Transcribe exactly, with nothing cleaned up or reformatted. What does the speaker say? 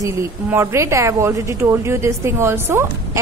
Moderate, I have already told you this thing also.